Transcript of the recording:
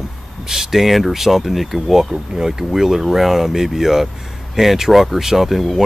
stand or something. You could walk, you know, you could wheel it around on maybe a hand truck or something.